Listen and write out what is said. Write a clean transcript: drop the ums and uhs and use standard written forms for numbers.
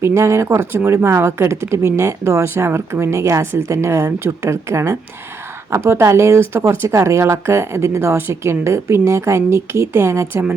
പിന്നെ അങ്ങനെ കുറച്ചും കൂടി മാവൊക്കെ എടുത്തിട്ട് പിന്നെ ദോശ അവർക്ക് പിന്നെ ഗ്യാസിൽ തന്നെ വേഗം ചുട്ടെടുക്കുകയാണ്. അപ്പോൾ തലേ ദിവസത്തെ കുറച്ച് കറികളൊക്കെ ഇതിന് ദോശയ്ക്കുണ്ട്. പിന്നെ കഞ്ഞിക്ക് തേങ്ങ ചമ്മന്തി.